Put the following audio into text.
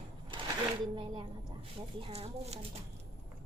เตรียมดินไว้แล้วนะจ๊ะเดี๋ยวสิหามุมกันจ้ะ